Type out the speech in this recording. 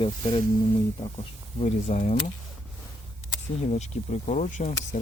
Всередину ми її також вирізаємо. Всі гілочки прикорочуємо.